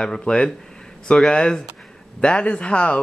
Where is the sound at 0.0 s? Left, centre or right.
Centre.